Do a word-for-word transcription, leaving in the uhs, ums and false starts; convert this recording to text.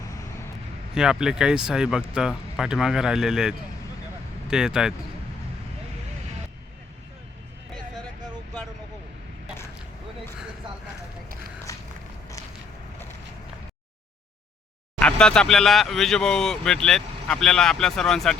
हे आपले काही साई भक्त पाठीमागे राहिलेले आहेत, ते येत आहेत. आत्ताच आपल्याला विजूभाऊ भेटलेत. आपल्याला आपल्या सर्वांसाठी.